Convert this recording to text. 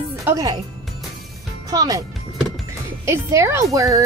Okay. Comment. Is there a word?